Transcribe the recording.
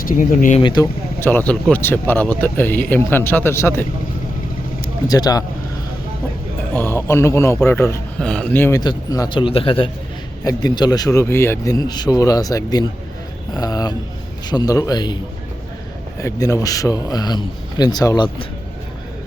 কিন্তু নিয়মিত চলাচল করছে পারাবত এই এম খান 7-এর সাথে, যেটা অন্য কোনো অপারেটর নিয়মিত না চলে দেখা যায়। একদিন চলে সুরভি, একদিন শুভরাজ, একদিন সুন্দর, এই একদিন অবশ্য প্রিন্স আওলাদ।